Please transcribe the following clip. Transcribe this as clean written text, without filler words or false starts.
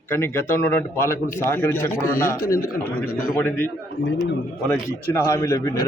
కానీ గతంలో ఉన్నటువంటి పాలకులు సహకరించకపోవడం వలన అభివృద్ధి కుంటుపడింది. వాళ్ళకి ఇచ్చిన హామీలు అవి.